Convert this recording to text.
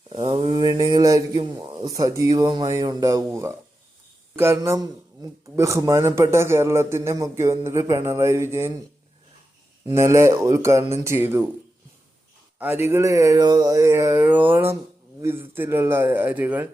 വിപണികളായിരിക്കും സജീവമായി ഉണ്ടാവുക. കാരണം ബഹുമാനപ്പെട്ട കേരളത്തിന്റെ മുഖ്യമന്ത്രി പിണറായി വിജയൻ ഇന്നലെ ഉദ്ഘാടനം ചെയ്തു. അരികൾ ഏഴോളം വിധത്തിലുള്ള അരികൾ.